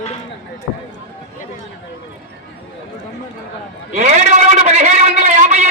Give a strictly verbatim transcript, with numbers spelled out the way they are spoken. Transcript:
ఏడవ రౌండ్ పదిహేడు వందల యాభై.